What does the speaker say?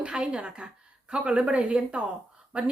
ไทยเนี่ยแหละค่ะ เขาก็เลยบ่ได้เรียนต่อ